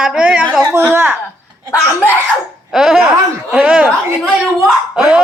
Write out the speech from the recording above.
ดเลย เอาสองมืออะ ตามแล้ว เออ ยัง เออ ยังไงรู้วะ เออ